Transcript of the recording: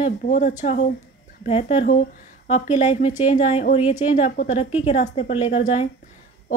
बहुत अच्छा हो, बेहतर हो, आपकी लाइफ में चेंज आए और ये चेंज आपको तरक्की के रास्ते पर लेकर जाएं।